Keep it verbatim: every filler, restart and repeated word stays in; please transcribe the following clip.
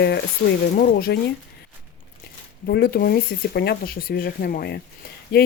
Сливи морожені, бо в лютому місяці, понятно, що свіжих немає. Я